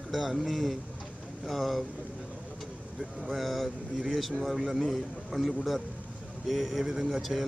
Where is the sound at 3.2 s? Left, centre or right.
Centre.